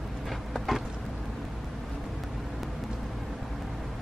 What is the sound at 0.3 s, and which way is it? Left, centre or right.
Vehicle, centre.